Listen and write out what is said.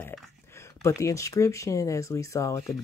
But the inscription, as we saw at the